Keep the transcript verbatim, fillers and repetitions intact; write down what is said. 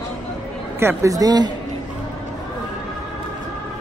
Campus Den.